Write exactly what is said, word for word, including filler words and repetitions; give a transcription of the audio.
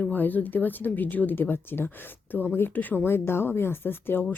ভয়েসও দিতে পারছি না, ভিডিও দিতে পারছি না। তো আমাকে একটু সময় দাও, আমি আস্তে আস্তে অবশ্যই।